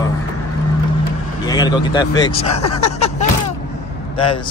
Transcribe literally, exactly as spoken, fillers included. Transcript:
Yeah, I gotta go get that fixed. That is.